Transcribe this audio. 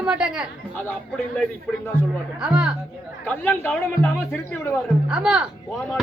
மாட்டாங்க. அது அப்படி இல்லை, இது இப்படின்னு தான் சொல்லுவார்கள். ஆமா. கள்ளம் கவனம் இல்லாம சிரித்து விடுவார்கள். ஆமா. கோமாளி.